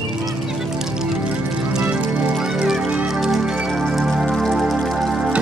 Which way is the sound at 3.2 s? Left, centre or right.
Centre.